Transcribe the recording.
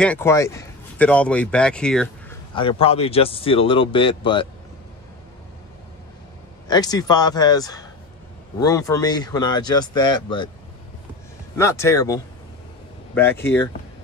Can't quite fit all the way back here. I could probably adjust the seat a little bit, but XT5 has room for me when I adjust that, but not terrible back here.